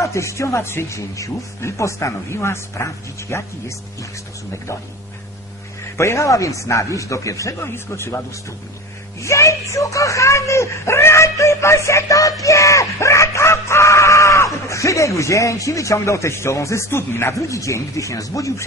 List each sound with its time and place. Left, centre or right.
0.0 s speech: left
5.9 s speech: left
7.6 s speech: left
9.2 s speech: left